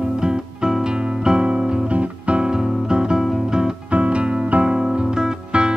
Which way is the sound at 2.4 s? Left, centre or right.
Centre.